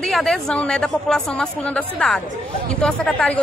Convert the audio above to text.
Adesão, né, da população masculina da cidade. Então a Secretaria